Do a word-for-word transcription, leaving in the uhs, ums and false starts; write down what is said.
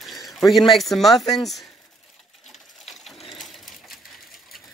We can make some muffins.